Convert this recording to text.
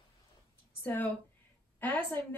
So as I'm